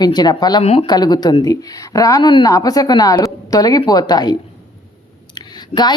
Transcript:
ఫలము కలుగుతుంది. రానున్న అపశకునాలు తొలగిపోతాయి.